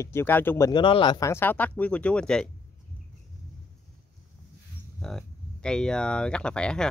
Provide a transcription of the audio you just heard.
Chiều cao trung bình của nó là khoảng 6 tấc quý cô chú anh chị. Cây rất là khỏe ha.